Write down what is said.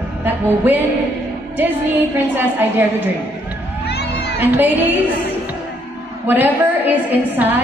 That will win Disney Princess I Dare to Dream. And ladies, whatever is inside.